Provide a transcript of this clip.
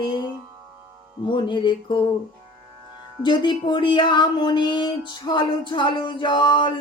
মনে রেখো, যদি পড়িয়া মনে ছল ছল জল।